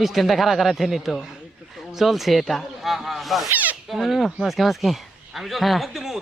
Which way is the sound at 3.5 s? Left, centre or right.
Right.